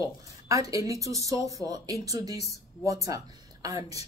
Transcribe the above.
Add a little sulfur into this water and